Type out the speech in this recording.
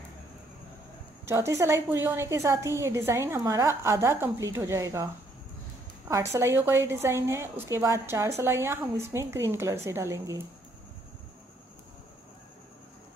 चौथी सिलाई पूरी होने के साथ ही ये डिज़ाइन हमारा आधा कंप्लीट हो जाएगा। 8 सिलाइयों का ये डिज़ाइन है। उसके बाद 4 सिलाइयाँ हम इसमें ग्रीन कलर से डालेंगे।